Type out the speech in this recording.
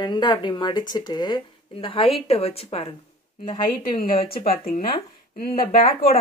ரெண்டாக அப்படி மடிச்சுட்டு இந்த ஹைட்டை வச்சு பாருங்க. இந்த ஹைட்டு இங்கே வச்சு பார்த்தீங்கன்னா இந்த பேக்கோட